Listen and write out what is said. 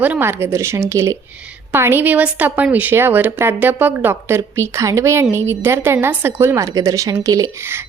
मार्गदर्शन केले. पाणी व्यवस्थापन विषयावर प्राध्यापक डॉक्टर पी खांडवे यांनी विद्यार्थ्यांना सखोल मार्गदर्शन केले.